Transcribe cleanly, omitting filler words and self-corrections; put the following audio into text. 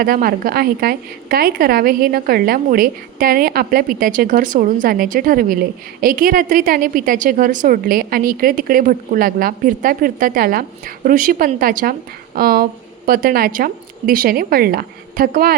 मार्ग आहे काय? काय करावे हे न कळल्यामुळे त्याने आपल्या पित्याचे घर सोडून जाण्याचे ठरविले. एके रात्री त्याने पित्याचे घर सोडले आणि इकडे तिकडे भटकू लागला. फिरता फिरता त्याला ऋषीपंताच्या पतनाच्या दिशेने वळला. थकवा.